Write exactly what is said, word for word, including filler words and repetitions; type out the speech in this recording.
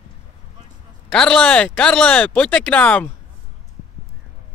Karle, Karle, pojďte k nám!